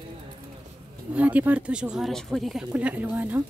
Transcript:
وهذه برضو جوهرة، شوفوا هذه كاع كلها ألوانها.